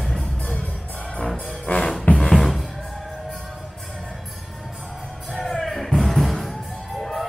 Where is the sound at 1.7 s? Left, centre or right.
Left.